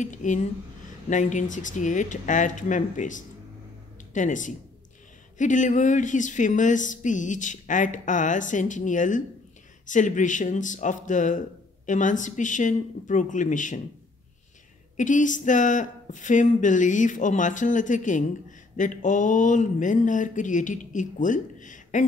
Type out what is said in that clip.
In 1968 at Memphis, Tennessee. He delivered his famous speech at a centennial celebrations of the Emancipation Proclamation. It is the firm belief of Martin Luther King that all men are created equal and